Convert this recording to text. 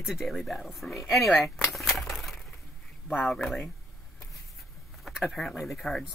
It's a daily battle for me. Anyway. Wow, really? Apparently the cards